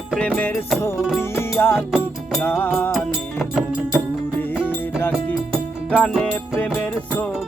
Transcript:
প্রেমের ছবি আঁকি, গানে বন্ধুরে ডাকি, গানে প্রেমের ছবি।